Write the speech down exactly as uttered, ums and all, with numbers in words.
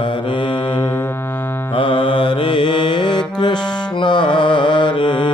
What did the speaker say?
Hare Hare Krishna Hare.